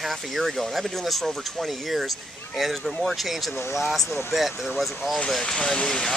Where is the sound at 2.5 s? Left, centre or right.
Centre.